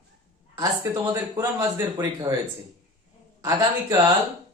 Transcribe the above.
আজকে তোমাদের কোরআন মাজিদের পরীক্ষা হয়েছে, আগামীকাল।